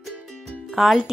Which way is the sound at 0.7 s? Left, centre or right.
Centre.